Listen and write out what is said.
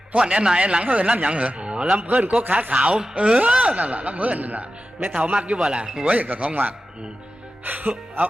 ฟ้อนแอนหน้าแอนหลังเขาเอิ้นลำหยังเหรอ อ๋อลำเพิ่นกกขาขาว เออนั่นล่ะลำเพิ่นนั่นล่ะ แม่เฒ่ามักอยู่บ่ล่ะ โอ้ยก็ของมัก เอา